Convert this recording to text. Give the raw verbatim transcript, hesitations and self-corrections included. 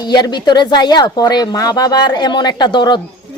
ইয়ার ভিতরে যাইয়া পরে মা বাবার এমন একটা দরদ।